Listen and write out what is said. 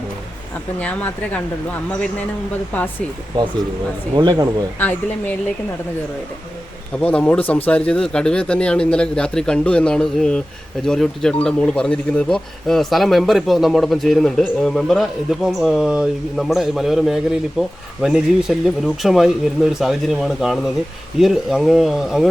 അപ്പം ഞാൻ മാത്രമേ കണ്ടുള്ളൂ. അമ്മ വരുന്നതിന് മുമ്പ് അത് പാസ് ചെയ്തു. പാസ് ചെയ്തു. മുകളിലേക്കാണ് പോയത്. ആ, ഇതിലെ മേളിലേക്ക് നടന്ന് കയറുമായിട്ട്. അപ്പോൾ നമ്മോട് സംസാരിച്ചത് കടുവയെ തന്നെയാണ് ഇന്നലെ രാത്രി കണ്ടു എന്നാണ് ജോർജ് കുട്ടി ചേട്ടന്റെ മോള് പറഞ്ഞിരിക്കുന്നത്. ഇപ്പോൾ സ്ഥലം മെമ്പർ ഇപ്പോൾ നമ്മോടൊപ്പം ചേരുന്നുണ്ട്. മെമ്പറെ, ഇതിപ്പം നമ്മുടെ മലയോര മേഖലയിൽ ഇപ്പോൾ വന്യജീവി ശല്യം രൂക്ഷമായി വരുന്ന ഒരു സാഹചര്യമാണ് കാണുന്നത്. ഈ ഒരു അങ്ങ്.